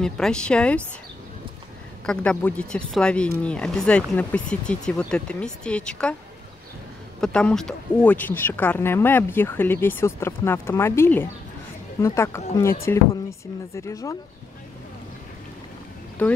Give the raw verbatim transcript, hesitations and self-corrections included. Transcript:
Прощаюсь. Когда будете в Словении, обязательно посетите вот это местечко, потому что очень шикарное. Мы объехали весь остров на автомобиле, но так как у меня телефон не сильно заряжен, то